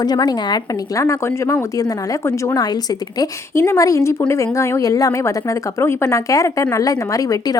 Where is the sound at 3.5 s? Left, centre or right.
Left.